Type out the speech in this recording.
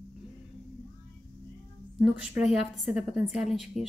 Nuk shprehi aftësitë dhe potencialin që kishte.